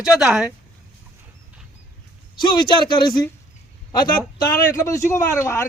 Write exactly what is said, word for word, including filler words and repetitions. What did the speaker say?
ચો જાહે? શું વિચાર કરે છે? આ તા- તારે એટલે બધું શું વાર વાર?